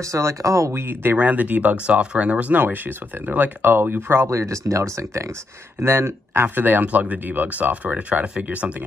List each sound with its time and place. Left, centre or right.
0.0 s speech: right
0.7 s speech: right
1.2 s speech: right
4.3 s speech: right
5.8 s speech: right
6.5 s speech: right